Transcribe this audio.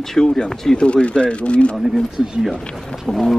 秋两季都会在荣林堂那边致祭啊，我们。